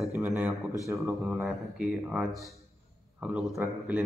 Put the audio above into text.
कि मैंने आपको पिछले ब्लॉग में बताया था कि आज हम लोग उत्तराखंड के लिए।